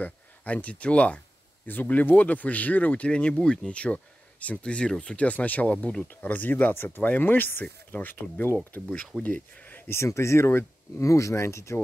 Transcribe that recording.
Антитела. Из углеводов, из жира у тебя не будет ничего синтезироваться. У тебя сначала будут разъедаться твои мышцы, потому что тут белок, ты будешь худеть, и синтезировать нужные антитела.